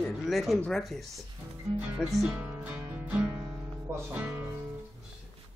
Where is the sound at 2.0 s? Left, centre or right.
Centre.